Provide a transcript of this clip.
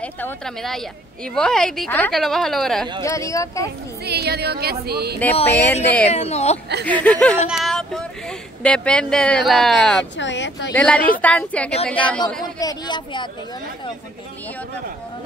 Esta otra medalla. ¿Y vos, Heidi, crees que lo vas a lograr? Yo digo que sí. Sí, yo digo que sí. Depende. No, yo digo que no. Depende de la distancia que tengamos. No tengo puntería, fíjate, yo no tengo puntería. Yo tampoco.